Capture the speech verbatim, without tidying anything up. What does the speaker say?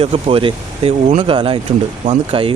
ഒക്കെ പോരെ. ദേ ഊണ് കാലമായിട്ടുണ്ട്, വന്ന് കൈ.